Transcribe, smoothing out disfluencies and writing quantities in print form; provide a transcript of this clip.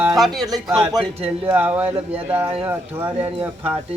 ફાટી એટલે ખબર પડી. બહારથી ઠેલીઓ આવે એટલે 2 દાડા અઠવાડિયાની ફાટી.